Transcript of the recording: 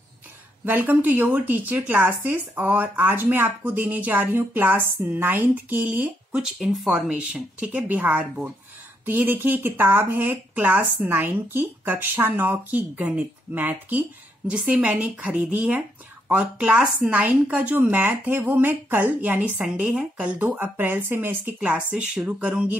Welcome to your teacher classes. और आज मैं आपको देने जा रही हूँ क्लास 9th के लिए कुछ इंफॉर्मेशन, ठीक है, बिहार बोर्ड। तो ये देखिए, किताब है क्लास 9 की, कक्षा 9 की गणित मैथ की, जिसे मैंने खरीदी है। और क्लास 9 का जो मैथ है वो मैं कल, यानी संडे है, कल 2 अप्रैल से मैं इसकी क्लासेस शुरू करूंगी।